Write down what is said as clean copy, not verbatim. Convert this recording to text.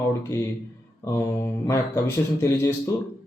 ఆవిడకి మా యొక్క విశేషం తెలియజేస్తూ.